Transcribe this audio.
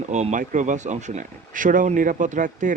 ও microbus অংশ নেয়। Showdown নিরাপদ রাখতে।